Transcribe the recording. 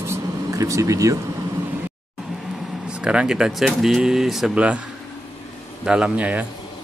Deskripsi video. Sekarang kita cek di sebelah dalamnya ya.